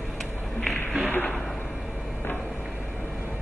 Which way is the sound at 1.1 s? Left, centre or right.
Left.